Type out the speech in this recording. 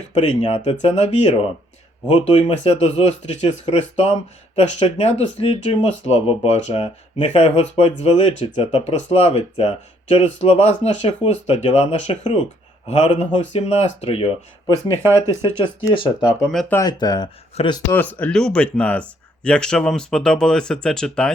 Прийняти це на віру. Готуймося до зустрічі з Христом та щодня досліджуємо Слово Боже. Нехай Господь звеличиться та прославиться через слова з наших уст та діла наших рук. Гарного всім настрою! Посміхайтеся частіше та пам'ятайте, Христос любить нас. Якщо вам сподобалося це читання,